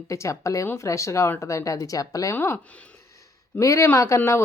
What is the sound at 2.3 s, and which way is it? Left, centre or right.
Speech, left.